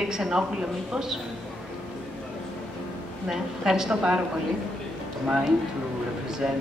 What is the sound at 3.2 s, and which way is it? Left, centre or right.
Speech, centre.